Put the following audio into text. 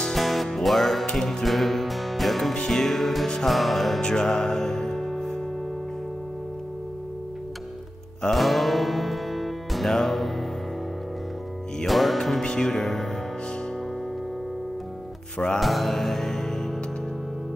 Working through your computer's hard drive. Oh no, your computer's fried.